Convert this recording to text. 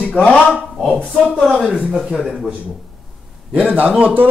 가 없었더라면을 생각해야 되는 것이고, 얘는 나누어 떨어.